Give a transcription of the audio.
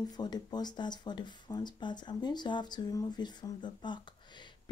For the bust dart for the front part, I'm going to have to remove it from the back.